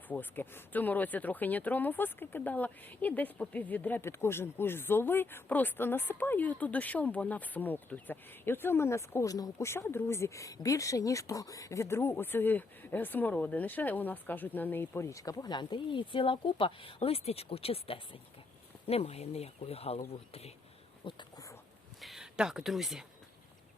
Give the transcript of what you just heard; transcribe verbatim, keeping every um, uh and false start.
Фоски. В цьому році трохи нітроамофоски кидала і десь по пів відра під кожен кущ золи просто насипаю, і то дощом вона всмоктується. І оце у мене з кожного куща, друзі, більше, ніж по відру оцієї е, смородини. Ще у нас кажуть на неї порічка. Погляньте, її ціла купа, листячко чистесеньке. Немає ніякої галової тлі. Отакого. Так, друзі.